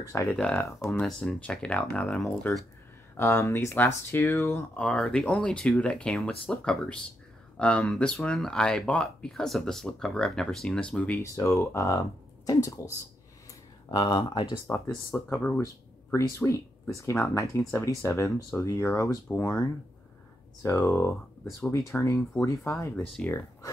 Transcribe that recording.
Excited to own this and check it out now that I'm older. These last two are the only two that came with slipcovers. This one I bought because of the slipcover. I've never seen this movie, so Tentacles. I just thought this slipcover was pretty sweet. This came out in 1977, so the year I was born. So this will be turning 45 this year.